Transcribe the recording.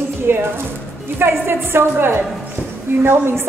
Thank you. You guys did so good. You know me.